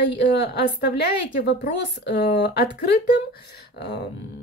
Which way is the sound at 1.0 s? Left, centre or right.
Left.